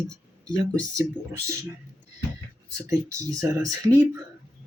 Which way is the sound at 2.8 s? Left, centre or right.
Centre.